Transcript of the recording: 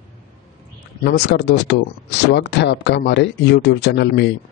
नमस्कार दोस्तों, स्वागत है आपका हमारे YouTube channel में।